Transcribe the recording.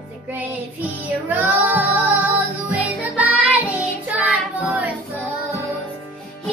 The grave he arose with a mighty triumph for his foes.